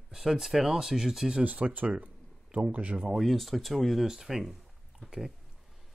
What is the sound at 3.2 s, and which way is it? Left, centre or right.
Speech, centre.